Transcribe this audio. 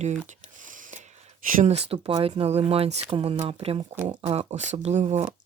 Що наступають на Лиманському напрямку, а особливо.